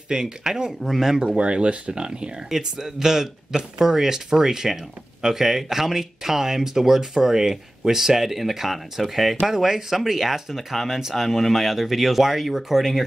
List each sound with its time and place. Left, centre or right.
0.1 s speech: right
0.7 s speech: centre
1.2 s speech: right
2.6 s speech: right; by 13.0 s centre